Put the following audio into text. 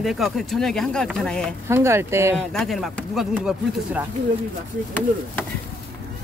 내가 그 저녁에 한가할 때 전화해. 한가할 때. 예, 낮에는 막 누가 누군지 몰라 블루투스라. 지금 여기 왔으니까 오늘은.